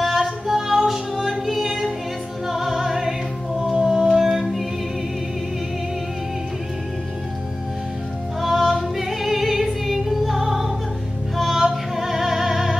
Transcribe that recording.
That thou should give his life for me. Amazing love, how can